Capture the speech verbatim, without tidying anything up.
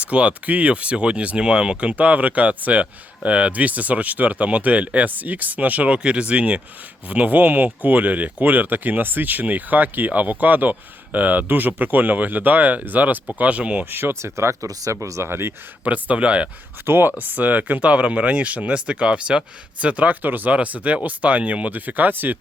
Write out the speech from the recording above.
Склад Київ. Сьогодні знімаємо кентаврика. Це е, двісті сорок четверта модель S X на широкій резині в новому кольорі. Колір такий насичений, хакі, авокадо. Е, Дуже прикольно виглядає. Зараз покажемо, що цей трактор з себе взагалі представляє. Хто з кентаврами раніше не стикався, це трактор зараз іде останньої модифікації.